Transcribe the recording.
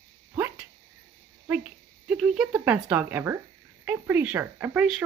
What? Like, did we get the best dog ever? I'm pretty sure.